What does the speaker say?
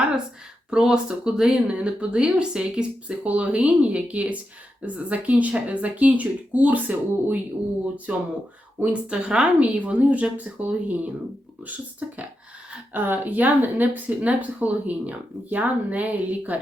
Зараз просто куди не подивишся, якісь психологині, якісь закінчують курси у інстаграмі, і вони вже психологині. Ну, що це таке? Я не психологиня, я не лікар.